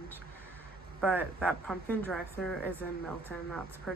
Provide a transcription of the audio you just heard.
But that pumpkin drive-through is in Milton. That's pretty.